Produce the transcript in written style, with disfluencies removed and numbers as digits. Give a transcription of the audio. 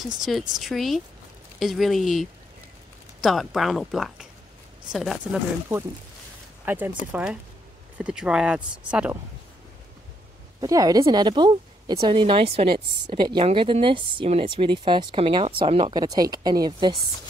To its tree is really dark brown or black. So that's another important identifier for the Dryad's saddle. But yeah, it is inedible. It's only nice when it's a bit younger than this, when it's really first coming out, so I'm not going to take any of this.